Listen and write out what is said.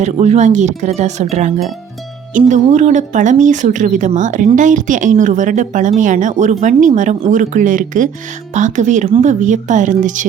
உள்வாங்கி இருக்கிறதா சொல்கிறாங்க. இந்த ஊரோட பழமையை சொல்கிற விதமாக 2500 வருட பழமையான ஒரு வன்னி மரம் ஊருக்குள்ளே இருக்குது. பார்க்கவே ரொம்ப வியப்பாக இருந்துச்சு.